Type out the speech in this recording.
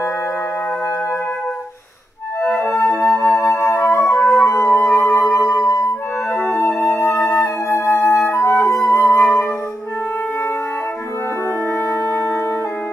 (no speech)